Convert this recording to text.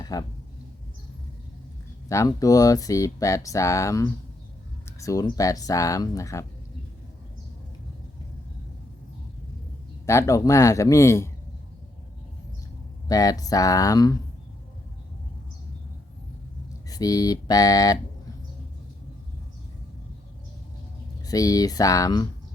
ครับ สามตัว 483 083 นะครับ ตัดออกมาก็มี 83 48 43